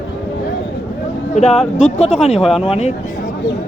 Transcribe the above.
এটা দুধ কতখানি হয় আনুমানিক?